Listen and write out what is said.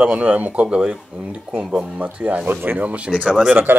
Urabona uriya mukobwa bari ndi kumva mu matwi yanjye ngo niwe mushimusa kubera ko.